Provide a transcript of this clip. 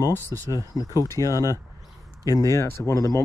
Moss, there's a Nicotiana in there. That's one of the